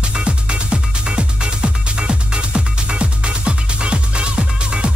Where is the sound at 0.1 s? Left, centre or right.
Right.